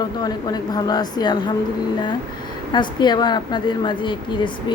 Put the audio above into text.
অনেক অনেক ভালো আছি আলহামদুলিল্লাহ। আজকে আবার আপনাদের মাঝে একটি রেসিপি।